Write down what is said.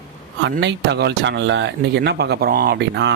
அன்னை தகவல் சேனலில் இன்றைக்கி என்ன பார்க்க போகிறோம் அப்படின்னா,